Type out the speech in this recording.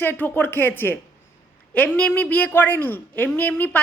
ঠোকর খেয়েছে, এমনি এমনি বিয়ে করেনি, এমনি এমনি।